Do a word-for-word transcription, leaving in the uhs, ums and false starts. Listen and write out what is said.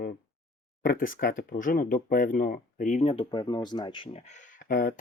притискати пружину до певного рівня, до певного значення.